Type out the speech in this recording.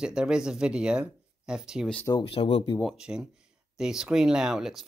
There is a video, FTRestore, which I will be watching. The screen layout looks